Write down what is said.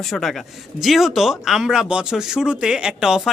টাকা। যেহেতু আমরা বছর শুরুতে একটা অফার।